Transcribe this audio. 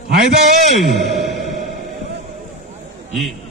Hayda ey!